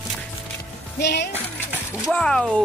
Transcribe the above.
Wow.